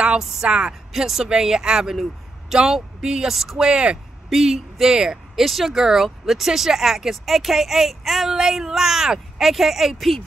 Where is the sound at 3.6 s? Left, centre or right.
Centre.